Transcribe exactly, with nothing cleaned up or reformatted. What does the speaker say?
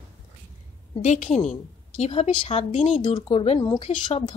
দেখে নিন কিভাবে সাত দিনেই দূর করবেন মুখের সব।